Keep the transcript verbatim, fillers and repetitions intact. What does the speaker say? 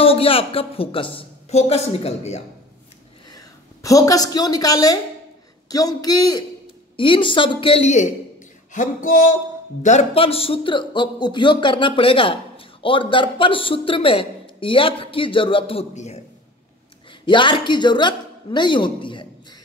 हो गया आपका फोकस, फोकस निकल गया। फोकस क्यों निकाले? क्योंकि इन सब के लिए हमको दर्पण सूत्र उपयोग करना पड़ेगा और दर्पण सूत्र में एफ की जरूरत होती है, आर की जरूरत नहीं होती है।